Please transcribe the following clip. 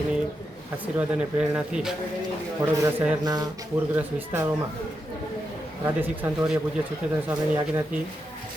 આશીર્વાદ અને પ્રેરણાથી વડોદરા શહેરના પૂરગ્રસ્ત વિસ્તારોમાં પ્રાદેશિક સંતવર્ય પૂજ્ય સુચેતન સ્વામીની આજ્ઞાથી.